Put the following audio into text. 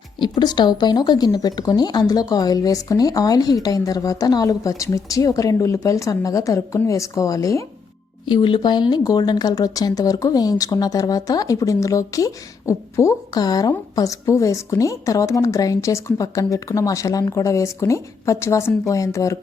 ఇప్పుడు స్టవ్ పైన ఒక గిన్నె పెట్టుకుని అందులో ఒక ఆయిల్ వేసుకుని, ఆయిల్ హీట్ అయిన తర్వాత 4 పచ్చిమిర్చి, ఒక 2 ఉల్లిపాయలు సన్నగా తరుక్కుని వేసుకోవాలి. ఈ ఉల్లిపాయల్ని గోల్డెన్ కలర్ వచ్చేంత వరకు వేయించుకున్న తర్వాత ఇప్పుడు ఇందులోకి ఉప్పు, కారం, పసుపు వేసుకుని తర్వాత మనం గ్రైండ్ చేసుకుని పక్కన పెట్టుకున్న మసాలాను కూడా వేసుకుని పచ్చివాసన పోయేంత వరకు.